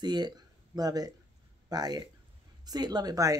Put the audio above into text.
See it, love it, buy it. See it, love it, buy it.